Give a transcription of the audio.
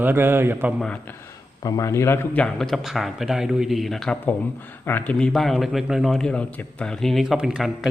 อเรออย่าประมาท ประมาณนี้แล้วทุกอย่างก็จะผ่านไปได้ด้วยดีนะครับผมอาจจะมีบ้างเล็กๆน้อยๆที่เราเจ็บแต่ทีนี้ก็เป็นการเตื